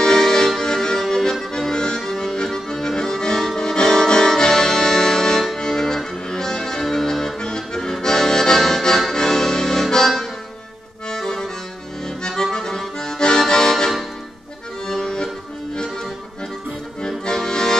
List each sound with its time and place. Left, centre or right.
0.0 s music: centre
1.5 s accordion: centre
17.0 s accordion: centre